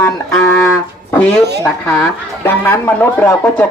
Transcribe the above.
อาทิตย์นะคะ ดังนั้นมนุษย์เราก็จะ